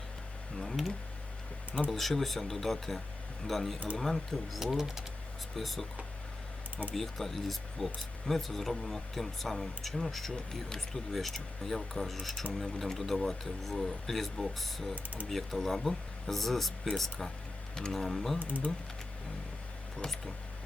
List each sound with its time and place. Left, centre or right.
0.6 s a sound: centre
1.9 s speech: centre
4.6 s speech: centre
6.9 s speech: centre
10.3 s speech: centre
14.9 s speech: right
15.3 s speech: centre
18.3 s speech: right